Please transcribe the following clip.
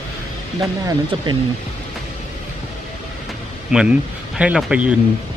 ด้านหน้านั้นจะเป็น เหมือนให้เราไปยืน